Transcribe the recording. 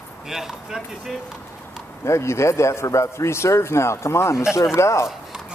Yeah. 36. Yeah, you've had that for about 3 serves now. Come on, let's serve it out.